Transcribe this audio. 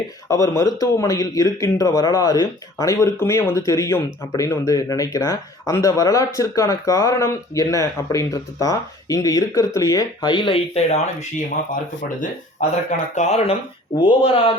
அவர் மருத்துவமனையில் இருக்கின்ற வரலாறு அனைவருக்குமே வந்து தெரியும் அப்படின்னு வந்து நினைக்கிறேன். அந்த வரலாற்றிற்கான காரணம் என்ன அப்படின்றது தான் இங்க இருக்கிறதுலயே ஹைலைட்டடான விஷயமா பார்க்கப்படுது. அதற்கான காரணம் ஓவராக.